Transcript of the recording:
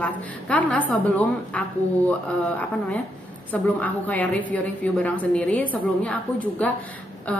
Karena sebelum aku apa namanya? Sebelum aku kayak review-review barang sendiri, sebelumnya aku juga